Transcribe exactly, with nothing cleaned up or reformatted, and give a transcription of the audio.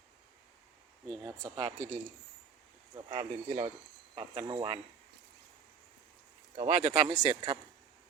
นี่นะครับสภาพที่ดิน สภาพดินที่เราปรับกันเมื่อวาน ก็ว่าจะทำให้เสร็จครับ